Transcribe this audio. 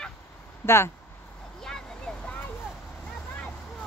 Да. Я залезаю на башню.